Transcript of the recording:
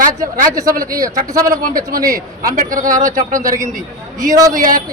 రాజ్యసభలకి చట్టసభలకు పంపించమని అంబేద్కర్ గారు ఆ రోజు చెప్పడం జరిగింది. ఈ రోజు.